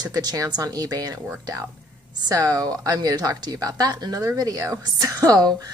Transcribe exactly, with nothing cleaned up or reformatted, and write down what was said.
Took a chance on eBay and it worked out. So I'm gonna talk to you about that in another video. So.